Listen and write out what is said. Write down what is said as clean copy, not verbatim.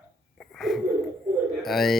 ไอ